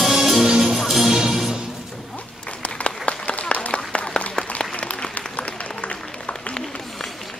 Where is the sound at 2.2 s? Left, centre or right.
Left.